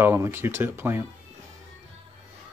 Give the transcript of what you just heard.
Call them the Q-tip plant.